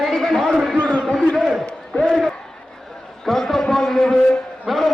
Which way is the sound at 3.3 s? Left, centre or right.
Centre.